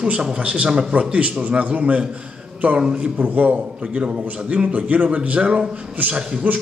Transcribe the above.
Αποφασίσαμε πρωτίστως να δούμε τον Υπουργό, τον κύριο Παπακωνσταντίνου, τον κύριο Βενιζέλο, τους αρχηγούς.